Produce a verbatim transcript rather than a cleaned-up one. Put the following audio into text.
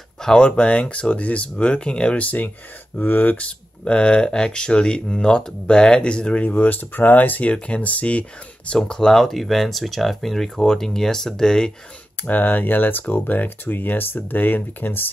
power bank. So this is working, everything works uh, actually not bad. Is it really worth the price? Here you can see some cloud events which I've been recording yesterday. Uh, yeah, let's go back to yesterday and we can see.